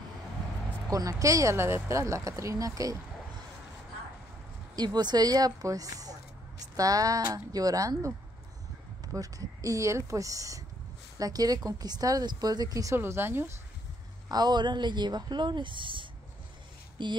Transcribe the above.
Con aquella, la de atrás, la Catrina aquella. Y pues ella pues está llorando. Y él pues la quiere conquistar después de que hizo los daños. Ahora le lleva flores. Y